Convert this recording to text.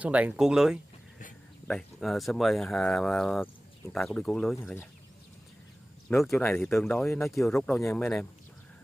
Xuống đây cuốn lưới. Đây, sớm ơi, người ta cũng đi cuốn lưới nha cả nhà. Nước chỗ này thì tương đối nó chưa rút đâu nha mấy anh em.